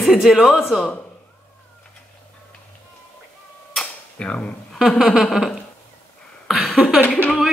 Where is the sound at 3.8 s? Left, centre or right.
Left.